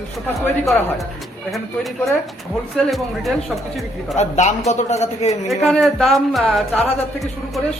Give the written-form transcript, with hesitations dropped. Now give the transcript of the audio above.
Sofa তৈরি করা হয়। এখানে তৈরি করে হোলসেল এবং রিটেল সবকিছু বিক্রি করা হয়। আর দাম কত টাকা থেকে minimum? এখানে দাম 4000 থেকে শুরু করে।